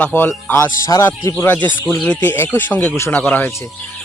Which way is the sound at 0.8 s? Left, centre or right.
Left.